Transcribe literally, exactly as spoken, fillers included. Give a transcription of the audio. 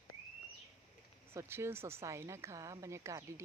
สดชื่นสดใสนะคะ บรรยากาศดีๆ